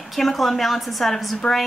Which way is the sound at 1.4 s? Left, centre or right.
Left.